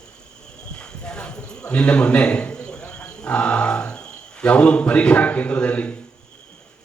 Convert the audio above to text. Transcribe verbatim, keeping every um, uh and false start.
ನಿನ್ನೆ ಮೊನ್ನೆ ಆ, ಯಾವುದೋ ಒಂದು ಪರೀಕ್ಷಾ ಕೇಂದ್ರದಲ್ಲಿ.